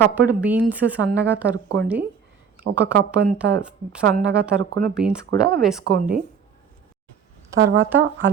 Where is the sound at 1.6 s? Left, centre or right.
Right.